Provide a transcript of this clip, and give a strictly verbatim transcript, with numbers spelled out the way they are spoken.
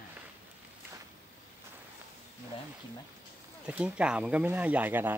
มีอะไรให้มันกินไหม แต่กิ้งก่ามันก็ไม่น่าใหญ่ขนาด